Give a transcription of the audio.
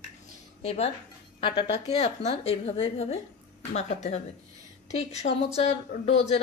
এবার আটাটাকে আপনার এইভাবে এইভাবে মাখাতে হবে, ঠিক সমোসার ডো।